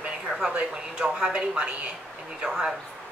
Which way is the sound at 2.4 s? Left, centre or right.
Centre.